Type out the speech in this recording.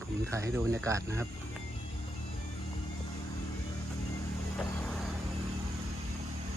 ผมถ่ายให้ดูบรรยากาศนะครับ